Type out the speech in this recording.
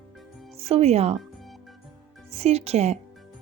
Sıvı yağ, sirke.